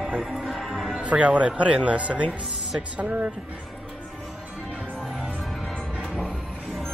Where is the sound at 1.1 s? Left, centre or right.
Right.